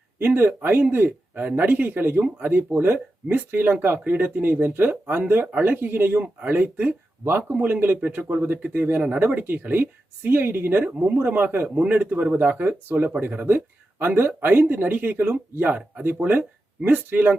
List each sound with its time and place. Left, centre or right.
0.3 s speech: right